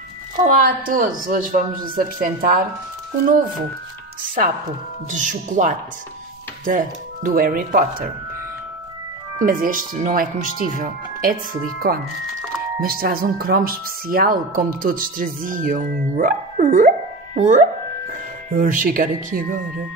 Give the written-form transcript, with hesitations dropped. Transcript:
Olá a todos! Hoje vamos vos apresentar o novo sapo de chocolate do Harry Potter. Mas este não é comestível, é de silicone. Mas traz um cromo especial, como todos traziam. Vou chegar aqui agora.